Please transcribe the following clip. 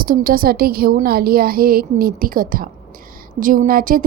तुमच्यासाठी घेऊन आली आहे एक नीतिकथा. जीवनाचे.